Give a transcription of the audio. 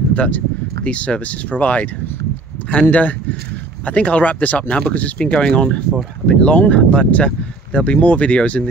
that these services provide. And I think I'll wrap this up now because it's been going on for a bit long, but there'll be more videos in